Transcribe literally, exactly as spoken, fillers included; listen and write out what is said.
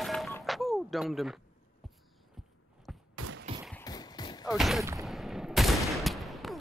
Oh, domed him. Oh shit.